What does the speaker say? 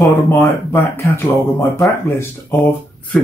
Part of my back catalogue and my backlist of